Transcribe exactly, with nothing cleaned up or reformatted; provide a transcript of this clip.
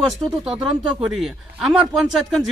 বস্তুটো তদন্ত কৰি আমাৰ পঞ্চায়তখন।